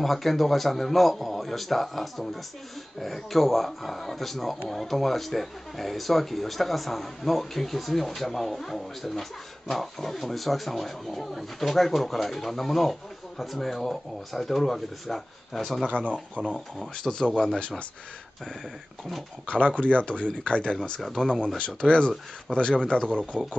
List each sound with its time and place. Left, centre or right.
0.0 s speech: centre
16.1 s speech: right
16.5 s speech: centre
16.9 s speech: centre
17.6 s speech: left
19.6 s speech: left
21.0 s speech: centre
21.5 s speech: left
23.3 s speech: centre